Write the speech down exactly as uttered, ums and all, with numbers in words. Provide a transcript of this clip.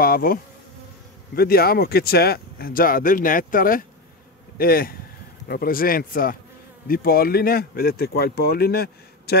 Vediamo che c'è già del nettare e la presenza di polline, vedete qua il polline, c'è.